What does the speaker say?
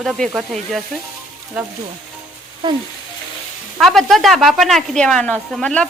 બધો ભેગો થઈ ગયો છે. મતલબ જુઓ, આ બધો ધાબા પર નાખી દેવાનો છે, મતલબ.